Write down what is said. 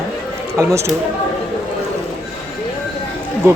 Almost.